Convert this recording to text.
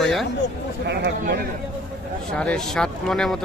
ভাইয়া? 7.5 মনের মতো।